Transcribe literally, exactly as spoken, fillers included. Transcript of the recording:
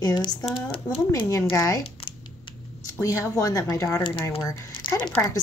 Is the little minion guy. We have one that my daughter and I were kind of practicing.